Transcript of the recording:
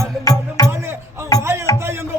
Mall mall அவன் வாயில தான் எங்க.